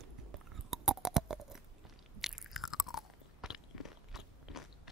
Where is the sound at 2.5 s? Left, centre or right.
Left.